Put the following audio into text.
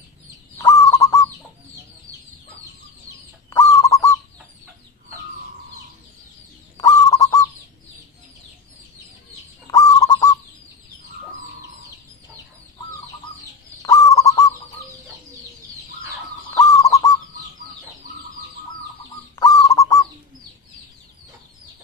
(no speech)